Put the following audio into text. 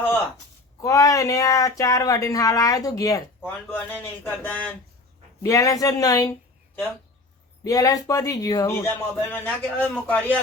હો. કોઈ ને આ 4 વાટીને હાલ આવ્યો તો ઘેર. ફોન બોને નહીં કરતા. બેલેન્સ જ નહીં. ચમ? બેલેન્સ પતી ગયું હવે. બીજા મોબાઈલમાં ના કે હવે હું કરી.